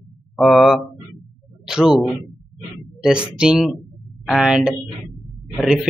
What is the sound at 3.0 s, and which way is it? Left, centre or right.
Speech, centre.